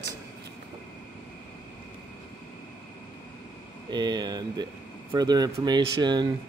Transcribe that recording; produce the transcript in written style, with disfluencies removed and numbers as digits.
And further information,